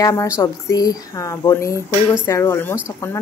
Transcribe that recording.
আমাৰ চব্জি বনি হৈ গৈছে আৰু অলমষ্ট অকণমান।